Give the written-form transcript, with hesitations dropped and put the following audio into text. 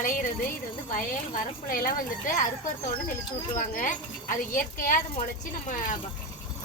விளையிறது. இது வந்து வயல் வரப்புல எல்லாம் வந்துட்டு அறுப்பறுத்தோட தெளிச்சு விட்டுருவாங்க. அது இயற்கையாக அது முளைச்சி நம்ம.